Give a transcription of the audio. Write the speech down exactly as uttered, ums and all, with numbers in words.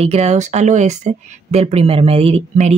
Grados al oeste del primer meridiano.